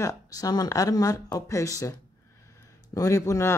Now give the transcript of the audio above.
Saman ermar á peysu. Nú er ég búin að